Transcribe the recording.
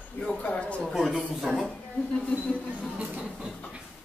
Yok artık. Koyduğumuz zaman.